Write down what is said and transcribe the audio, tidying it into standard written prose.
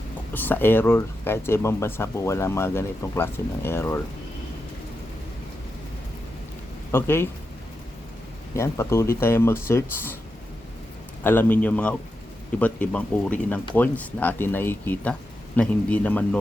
Sa error, kahit sa ibang bansa po wala mga ganitong klase ng error. Okay. Yan, patuloy tayo mag-search. Alamin yung mga iba't ibang uri ng coins na ating nakikita na hindi naman.